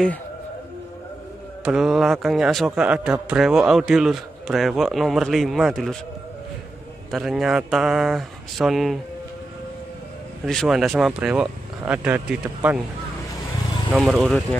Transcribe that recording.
Belakangnya Asoka ada Brewok Audio lur, Brewok nomor 5 dulur. Ternyata Son Riswanda sama Brewok ada di depan nomor urutnya.